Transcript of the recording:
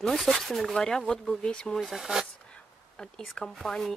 Ну и, собственно говоря, вот был весь мой заказ из компании.